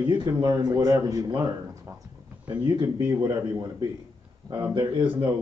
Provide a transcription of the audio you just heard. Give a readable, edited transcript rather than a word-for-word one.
You can learn whatever you learn, and you can be whatever you want to be. There is no